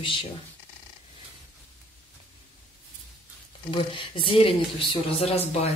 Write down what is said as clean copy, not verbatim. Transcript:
Как бы зелень эту всю разбавить.